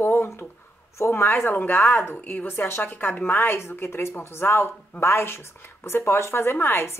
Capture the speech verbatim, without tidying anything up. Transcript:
Ponto for mais alongado e você achar que cabe mais do que três pontos altos, baixos, você pode fazer mais.